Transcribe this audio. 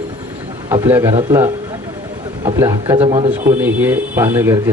आपल्या घरातला आपल्या हक्काचा माणूस कोण आहे हे पाहणं गरजेचं.